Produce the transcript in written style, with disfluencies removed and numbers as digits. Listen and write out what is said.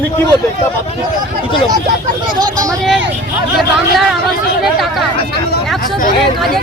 কি বলবেন? আমাদের যে বাংলার আবাস যোজনার টাকা 100 দিনের কাজের।